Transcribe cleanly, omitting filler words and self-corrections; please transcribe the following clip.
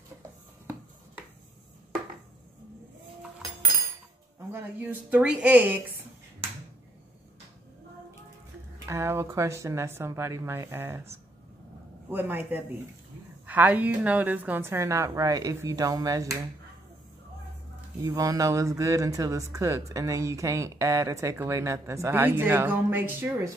I'm going to use 3 eggs. I have a question that somebody might ask. What might that be? How you know this going to turn out right if you don't measure? You won't know it's good until it's cooked, and then you can't add or take away nothing. So how you know? BJ going to make sure it's